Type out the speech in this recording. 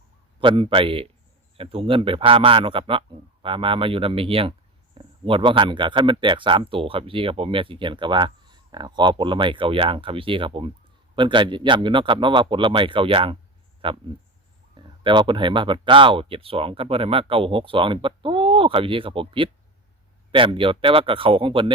เพิ่นไป ถุงเงินไปผ้ามาเนาะครับเนาะพามามาอยู่นำแม่เฮียง งวดว่างหันกับขั้นมันแตกสามตัวครับพี่ครับผมแม่สีเขียนก็ว่าขอผลไม้เก่ายางครับพี่ครับผมเพิ่นก็ย้ำอยู่เนาะครับเนาะว่าผลไม้เก่ายางครับ แต่ว่าเพิ่นให้มาเพิ่น972คันเพิ่นให้มา962นี่ปะโตครับพี่ครับผมผิด แต้มเดียวแต่ว่ากับเขาของเพิ่น